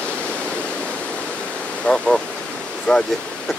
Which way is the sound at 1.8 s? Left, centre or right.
Centre.